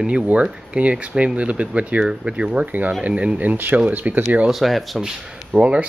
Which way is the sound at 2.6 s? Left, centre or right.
Right.